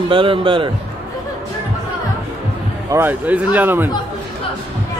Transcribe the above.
Better and better. All right, ladies and gentlemen.